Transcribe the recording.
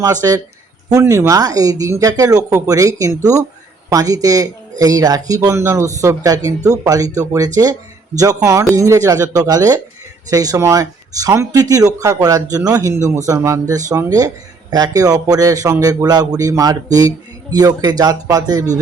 মাসের পূর্ণিমা, এই দিনটাকে লক্ষ্য করেই কিন্তু পাঁজিতে এই রাখি বন্ধন উৎসবটা কিন্তু পালিত করেছে। যখন ইংরেজ রাজত্বকালে সেই সময় সম্প্রীতি রক্ষা করার জন্য হিন্দু মুসলমানদের সঙ্গে একে অপরের সঙ্গে গুলাগুলি, মারপিট, ইয়কে জাতপাতের।